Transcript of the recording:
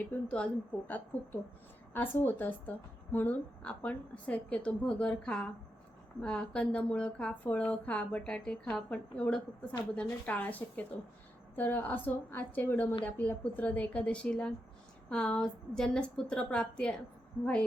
पिऊन तो अजून पोटात फुगतो, असं होत असतं. म्हणून आपण शक्यतो भगर खा, कंदमुळं खा, फळं खा, बटाटे खा, पण एवढं फक्त साबुदाणा टाळा शक्यतो. तर असो, आजच्या व्हिडिओमध्ये आपल्याला पुत्रदा एकादशीला ज्यांना पुत्रप्राप्ती.